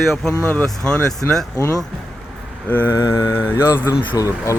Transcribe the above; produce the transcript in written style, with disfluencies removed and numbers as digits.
Yapanlar da hanesine onu yazdırmış olur.